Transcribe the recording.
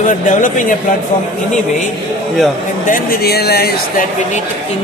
We were developing a platform anyway. Yeah. And then we realized that we need to